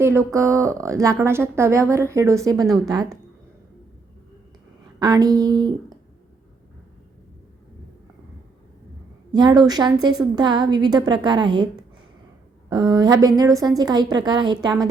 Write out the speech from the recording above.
ते लोकं लाकडाच्या तव्यावर हे डोसे बनवतात. आणि ह्या डोशांचे सुद्धा विविध प्रकार आहेत. ह्या बेन्ने डोसांचे काही प्रकार आहेत. त्यामध्ये.